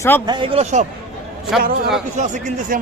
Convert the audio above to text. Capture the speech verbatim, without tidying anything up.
সব? হ্যাঁ, এগুলো সব। সব। আরো আরো কিছু আছে কিনতেছি।